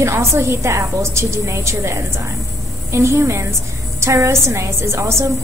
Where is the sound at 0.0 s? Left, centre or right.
Right.